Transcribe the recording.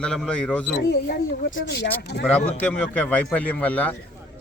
మండలంలో ఈరోజు ప్రభుత్వం యొక్క వైఫల్యం వల్ల